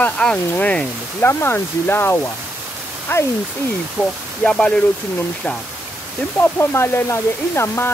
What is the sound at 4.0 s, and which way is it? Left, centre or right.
Speech, centre.